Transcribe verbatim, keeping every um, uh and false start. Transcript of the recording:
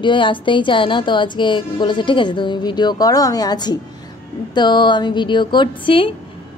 Video আসতেই চায় না, তো আজকে বলেছে ঠিক আছে তুমি ভিডিও করো, আমি আছি। তো আমি ভিডিও করছি।